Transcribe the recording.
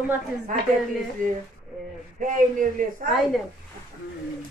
Domates, biberli. Patatesli, peynirli. Aynen.